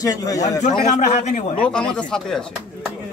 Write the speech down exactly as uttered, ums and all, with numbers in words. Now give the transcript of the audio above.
অঞ্চলটাকে আমরা হাতে নেব। লোক আমাদের সাথে আছে।